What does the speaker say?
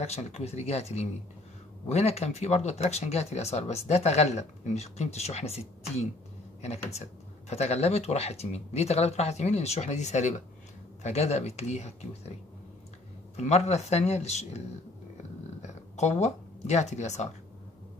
Attraction ل Q 3 جهة اليمين، وهنا كان في برضو attraction جهة اليسار، بس ده تغلب ان قيمة الشحنة 60، هنا كان 6، فتغلبت وراحت يمين. ليه تغلبت وراحت يمين؟ لأن الشحنة دي سالبه فجذبت ليها Q 3. في المرة الثانية القوة جهة اليسار.